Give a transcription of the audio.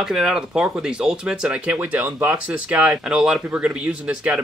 Knocking it out of the park with these Ultimates, and I can't wait to unbox this guy. I know a lot of people are going to be using this guy to